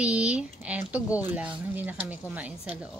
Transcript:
And to go lang. Hindi na kami kumain sa loob.